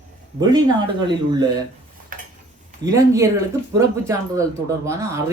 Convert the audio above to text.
வெளிநாடுகளில் உள்ள இலங்கையர்களுக்கு பிறப்பு சான்றிதழ் தொடர்பான.